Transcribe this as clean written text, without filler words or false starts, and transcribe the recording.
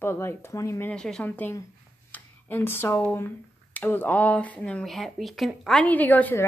But like 20 minutes or something. And so it was off, and then I need to go to the